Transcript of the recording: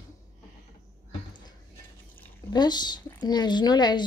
باش نعجنوا العجين.